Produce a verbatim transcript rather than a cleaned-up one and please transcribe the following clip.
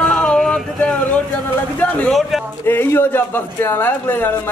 ओ अगते रोटियां दा लग जानी। ए इहो जा बख्ते वाला अगले जाने।